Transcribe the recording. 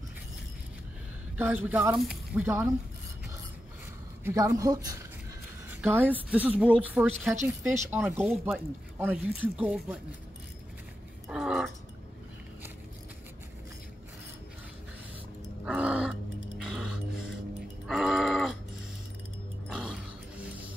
Guys, we got him. We got him. We got him hooked. Guys, this is world's first catching fish on a gold button. On a YouTube gold button.